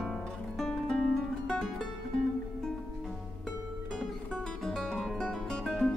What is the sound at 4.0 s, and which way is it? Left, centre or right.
Music, centre.